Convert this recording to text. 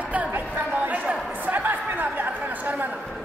Qaytadan, давай, ещё. Shıǵarma спина, бля, arqańa shıǵarma.